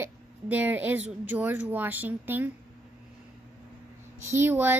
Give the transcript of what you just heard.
There is George Washington. He was